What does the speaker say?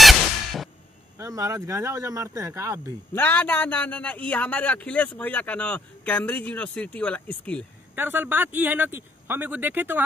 महाराज गांजा वाजा मारते हैं का आप भी? ना ना ना ना ना, ये हमारे अखिलेश भैया का ना कैम्ब्रिज यूनिवर्सिटी वाला स्किल है। दरअसल बात ये है ना कि हम एगो देखे तो।